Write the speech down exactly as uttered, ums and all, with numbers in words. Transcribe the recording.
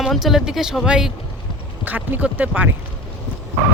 অঞ্চলের দিকে সবাই খাটনি করতে পারে।